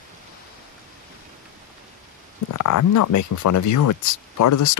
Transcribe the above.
I'm not making fun of you. It's part of the story.